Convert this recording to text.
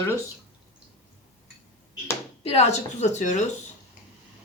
Birazcık tuz atıyoruz.